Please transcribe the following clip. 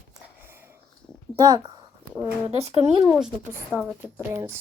Так, десь камін можна поставити, в принципі.